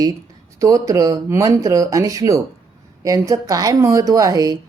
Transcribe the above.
स्तोत्र, मंत्र आणि श्लोक यांचं काय महत्त्व आहे?